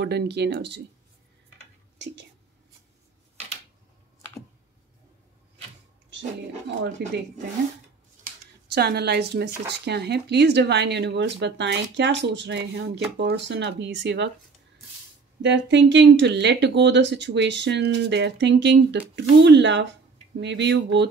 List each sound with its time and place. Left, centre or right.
0.0 s speech: right
7.0 s speech: right
8.7 s speech: right
15.4 s speech: right